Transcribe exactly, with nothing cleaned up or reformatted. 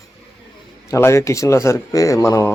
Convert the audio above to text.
అలాగే కిచెన్లో సరికి మనం.